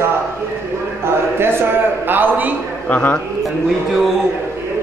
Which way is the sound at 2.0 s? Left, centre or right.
Right.